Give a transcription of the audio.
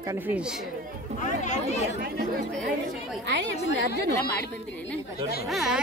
Confuse.